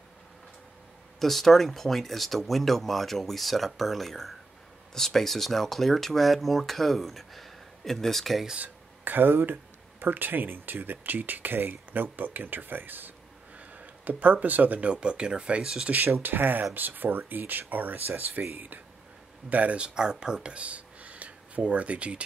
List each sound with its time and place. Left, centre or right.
1.2 s speech: centre
9.0 s speech: right
13.6 s a sound: right
14.9 s speech: right
15.9 s speech: right
19.5 s speech: right
19.8 s speech: centre
20.5 s a sound: right